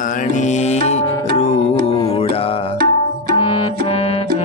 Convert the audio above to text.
રૂડા.